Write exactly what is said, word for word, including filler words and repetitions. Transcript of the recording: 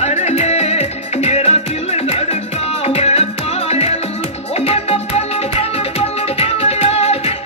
ले मेरा दिल धड़कावे पायल, ओ मन पल पल पल पल याद।